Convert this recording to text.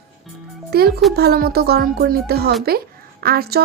তেল খুব ভালো মতো গরম করে নিতে হবে। আর চপ।